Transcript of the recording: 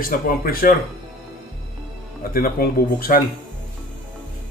Na po ang pressure. Atin na pong bubuksan.